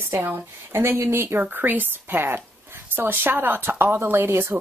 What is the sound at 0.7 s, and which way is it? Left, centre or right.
Speech, right.